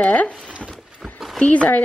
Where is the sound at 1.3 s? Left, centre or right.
Left.